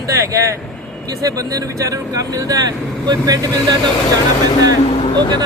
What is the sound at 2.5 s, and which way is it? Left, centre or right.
Speech, right.